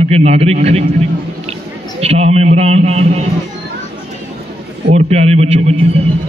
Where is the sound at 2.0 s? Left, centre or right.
Right.